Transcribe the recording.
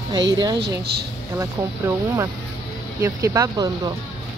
A Irã, gente, ela comprou uma e eu fiquei babando, ó.